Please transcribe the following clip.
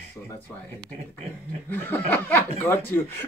So that's why I hated the character. Got you.